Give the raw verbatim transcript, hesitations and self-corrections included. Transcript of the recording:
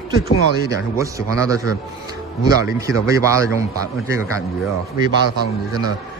最重要的一点是我喜欢它的是五点零 T 的 V 八的这种版，这个感觉啊，V 八的发动机真的。